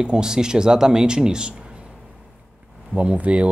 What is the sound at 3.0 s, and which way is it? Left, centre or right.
Speech, right.